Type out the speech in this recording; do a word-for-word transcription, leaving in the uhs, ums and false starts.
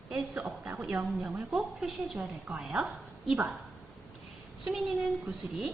뺄 수 없다고 영, 영을 꼭 표시해 줘야 될 거예요. 이 번. 수민이는 구슬이.